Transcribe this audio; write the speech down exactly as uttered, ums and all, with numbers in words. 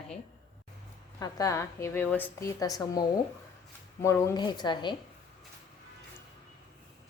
आहे. आता हे व्यवस्थित असं मऊ मळून घ्यायचं आहे.